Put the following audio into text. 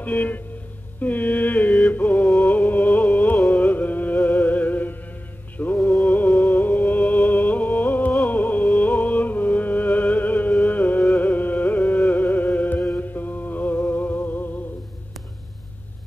Υποδεξώμεθα.